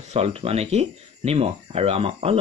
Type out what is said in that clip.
Salt মানে কি? নিমখ। আৰু আমাক অলপ।